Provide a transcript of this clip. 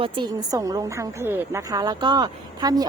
จริงส่งลงทางเพจนะคะ แล้วก็ถ้ามี